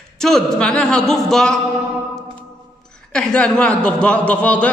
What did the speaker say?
Toad معناها ضفدع، إحدى أنواع الضفادع.